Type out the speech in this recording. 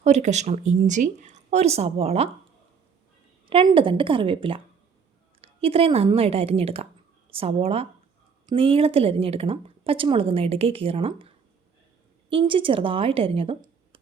ഒരു കഷ്ണം ഇഞ്ചി, ഒരു സവോള, 2 തണ്ട് കറിവേപ്പില. ഇത്രയും നന്നായിട്ട് അരിഞ്ഞെടുക്കാം. സവോള നീളത്തിൽ അരിഞ്ഞെടുക്കണം. പച്ചമുളക് നെടുകെ കീറണം. ഇഞ്ചി ചെറുതായിട്ട് അരിഞ്ഞതും.